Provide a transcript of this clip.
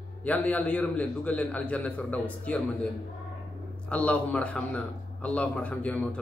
Yàlla na Yàlla yërëm leen, dugal leen aljanna firdaws ci yërmandeem. Allahumma arhamna, allahumma arham jami.